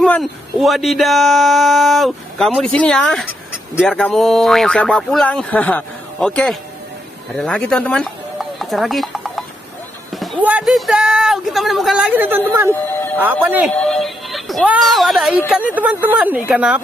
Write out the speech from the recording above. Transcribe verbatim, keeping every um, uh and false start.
Teman. Wadidaw. Kamu di sini ya. Biar kamu saya bawa pulang. Oke. Ada lagi teman-teman. Kita lagi. Wadidaw, kita menemukan lagi nih teman-teman. Apa nih? Wow, ada ikan nih teman-teman. Ikan apa?